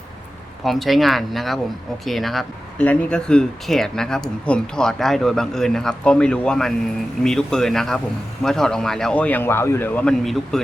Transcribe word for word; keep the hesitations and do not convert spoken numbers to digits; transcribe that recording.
พร้อมใช้งานนะครับผมโอเคนะครับ และนี่ก็คือแขนนะครับผมผมถอดได้โดยบังเอิญนะครับ ก็ไม่รู้ว่ามันมีลูกปืนนะครับผมเมื่อถอดออกมาแล้วโอ้ยังว้าวอยู่เลยว่ามันมีลูกปืน